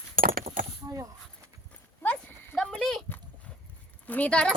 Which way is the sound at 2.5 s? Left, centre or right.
Centre.